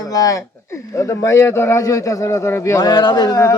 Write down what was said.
তো মাইয়া তো রাজি হইতাছে না তোরা বিয়া।